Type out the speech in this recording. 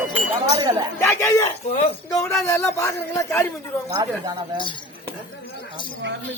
இங்க விடாத, எல்லாம் பாக்குறவங்க காரி முடிஞ்சிருவாங்க.